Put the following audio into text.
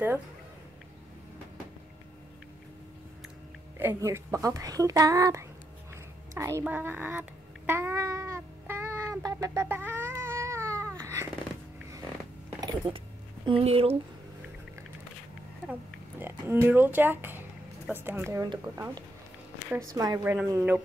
And here's Bob. Hey, Bob. Hi, Bob. Bob. Bob. Bob. Bob. Bob. Bob. And Noodle. Noodle Jack. That's down there in the ground. Here's my random notebook.